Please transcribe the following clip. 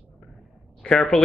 Carefully